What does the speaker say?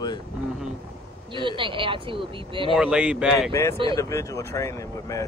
But You would think AIT would be better. More laid back. Best individual training with Matt.